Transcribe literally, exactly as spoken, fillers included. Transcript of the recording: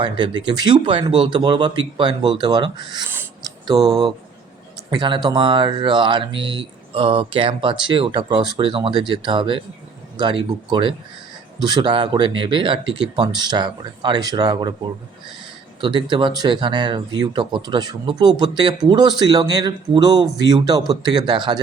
পয়েন্টের দিকে। View point বলতে পারো বা পিক পয়েন্ট বলতে পারো। তো এখানে তোমার আর্মি ক্যাম্প আছে, ওটা ক্রস করে তোমাদের যেতে হবে গাড়ি বুক করে। দুশো টাকা করে নেবে আর টিকিট পঞ্চাশ টাকা করে, আড়াইশো টাকা করে পড়বে। তো দেখতে পাচ্ছ এখানের ভিউটা কতটা সুন্দর, পুরো উপর থেকে পুরো শিলংয়ের পুরো ভিউটা উপর থেকে দেখা যায়।